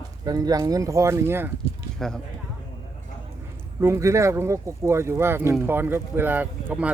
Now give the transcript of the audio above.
อย่างเงินทอนอย่างเงี้ย ครับ ลุงทีแรกลุงก็กลัวๆอยู่ว่าเงินทอนก็เวลาเขามา